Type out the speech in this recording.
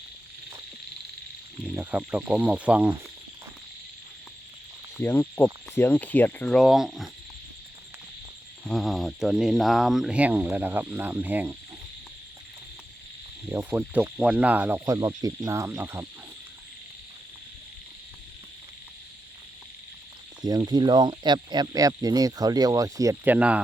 นี่นะครับ เราก็มาฟัง เสียงกบเสียงเขียดร้อง ตอนนี้น้ำแห้งแล้วนะครับ น้ำแห้ง เดี๋ยวฝนตกงวดหน้าเราค่อยมาปิดน้ำนะครับ เสียงที่ร้องแอบแอบแอบอยู่นี่เขาเรียกว่าเขียดจะนา